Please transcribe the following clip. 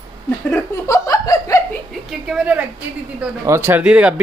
नरम हो गई, क्योंकि मैंने रखी दी थी दोनों। और सर्दी देख अभी।